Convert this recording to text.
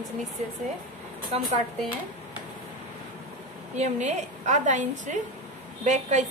नीचे से कम काटते हैं। ये हमने आधा इंच बैक का।